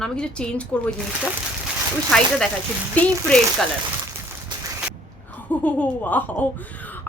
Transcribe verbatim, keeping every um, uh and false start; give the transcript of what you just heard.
আমি কিছু চেঞ্জ করবো এই জিনিসটা। ওই শাড়িটা দেখাচ্ছি, deep red colour. Wow.